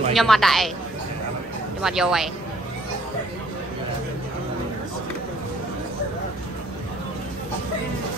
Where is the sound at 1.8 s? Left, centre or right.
Centre.